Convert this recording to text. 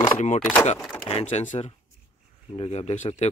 Remote इसका hand sensor, जो कि आप देख सकते हो।